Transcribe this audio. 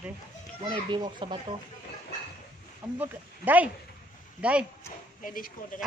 Mo na biwok sa bato. Ambot day. Day. Ladies ko.